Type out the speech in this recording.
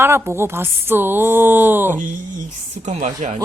빨아 먹어봤어. 익숙한 맛이 아니야.